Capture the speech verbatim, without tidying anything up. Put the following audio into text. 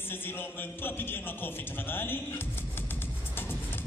Zirongwe, tuwapigie makofi tafadhali.